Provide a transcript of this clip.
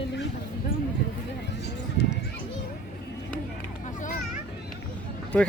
তো।